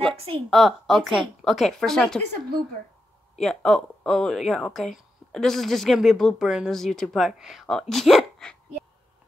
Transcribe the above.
Next scene. Okay. Okay, first I have to. This a blooper. Yeah. Oh, yeah, okay. This is just gonna be a blooper in this YouTube part. Oh, yeah. Yeah.